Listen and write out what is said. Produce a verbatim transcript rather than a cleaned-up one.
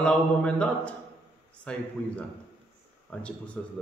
La un moment dat s-a epuizat. A început să